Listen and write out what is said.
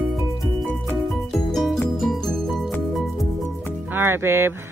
All right, babe.